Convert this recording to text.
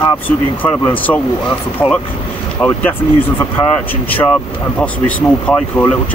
Absolutely incredible in saltwater for pollock. I would definitely use them for perch and chub and possibly small pike or little.